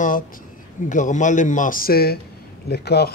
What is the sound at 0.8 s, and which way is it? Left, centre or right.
Speech, left.